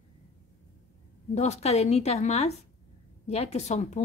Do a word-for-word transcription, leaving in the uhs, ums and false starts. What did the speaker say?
Dos cadenitas más, ya que son puntos.